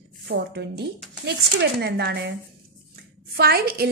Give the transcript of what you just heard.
420. Next വരുന്ന എന്താണ്? 5.